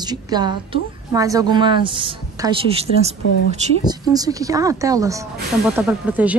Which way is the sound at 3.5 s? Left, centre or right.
Centre.